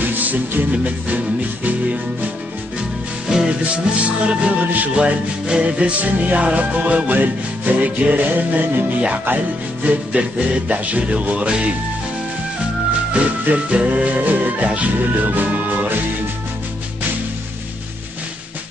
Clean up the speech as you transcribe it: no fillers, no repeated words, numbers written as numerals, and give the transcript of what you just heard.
Wissen kan ma temmekti. Ad asen-sxerbeɣ lecɣal, ad asen-yeɛreq wawal, taggara ma nemyeɛqal, taddart ad d-teɛjel ɣur-i. Taddart ad d-teɛjel ɣur-i.